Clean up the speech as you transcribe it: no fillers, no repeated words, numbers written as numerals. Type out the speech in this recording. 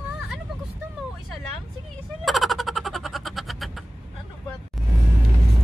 Ano ba gusto mo? Isa lang? Sige, isa lang. Ano ba?